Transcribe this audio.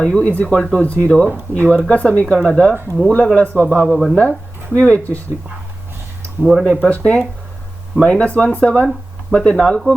U is equal to 0 ಈ ವರ್ಗ ಸಮೀಕರಣದ ಮೂಲಗಳ ಸ್ವಭಾವವನ್ನು ವಿವೇಚಿಸ್ರಿ. ಮೂರನೇ ಪ್ರಶ್ನೆ, -1 7 ಮತ್ತು 4.